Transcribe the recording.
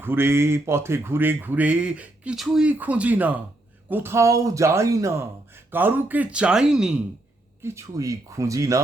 ঘুরে পথে ঘুরে ঘুরে কিছুই খুঁজি না, কোথাও যাই না, কারুকে চাইনি, কিছুই খুঁজি না।